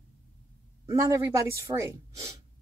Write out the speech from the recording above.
Not everybody's free.